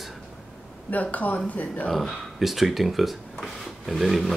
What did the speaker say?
The corns and the these three things first, and then if not.